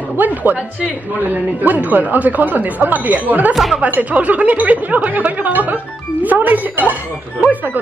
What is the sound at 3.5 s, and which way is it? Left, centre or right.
Speech, centre.